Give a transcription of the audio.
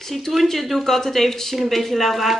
Citroentje doe ik altijd eventjes in een beetje lauw water.